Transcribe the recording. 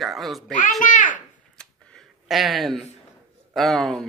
It was baked chicken. And